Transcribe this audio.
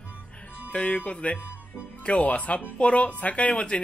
ということで、今日は札幌栄町に。